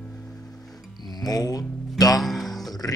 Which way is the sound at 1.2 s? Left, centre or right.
Left.